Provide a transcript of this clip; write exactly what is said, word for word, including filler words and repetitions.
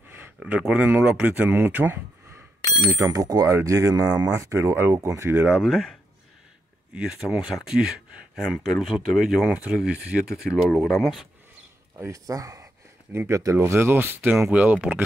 Recuerden, no lo aprieten mucho, ni tampoco al llegue nada más, pero algo considerable. Y estamos aquí en Peluso T V, llevamos tres diecisiete si lo logramos. Ahí está. Límpiate los dedos, tengan cuidado porque